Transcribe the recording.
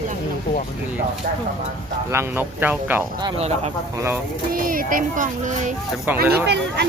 ตัว นี่ รังนกเจ้าเก่า ได้มาแล้วครับ ของเรา นี่เต็มกล่องเลย เต็มกล่องเลยนะ อันนี้เป็นอัน